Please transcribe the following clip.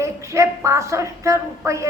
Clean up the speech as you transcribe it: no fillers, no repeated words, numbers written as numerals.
165 रुपये.